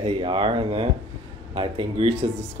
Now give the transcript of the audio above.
AR, né? Aí tem Greatest.